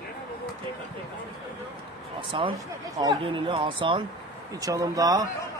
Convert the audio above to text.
Hasan aldı önüne, Hasan iç alımda.